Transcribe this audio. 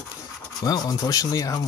Well, unfortunately, I'm